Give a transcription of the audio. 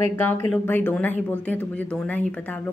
गांव के लोग भाई दोना ही बोलते हैं तो मुझे दोना ही पता, आप लोग।